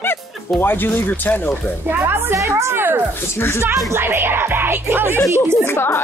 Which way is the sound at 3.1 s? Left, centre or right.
Left.